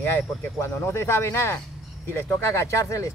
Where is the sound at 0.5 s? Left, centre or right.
Left.